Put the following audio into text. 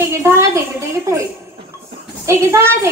Digga da digga digga digga. Digga da.